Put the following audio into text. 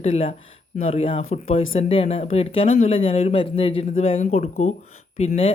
ഇല്ല എന്ന് പറയും. ആ ഫുഡ് പോയ്സൻ്റെയാണ്, പേടിക്കാനൊന്നുമില്ല, ഞാനൊരു മരുന്ന് എഴുതിയിട്ടുണ്ട്, വേഗം കൊടുക്കൂ. പിന്നെ.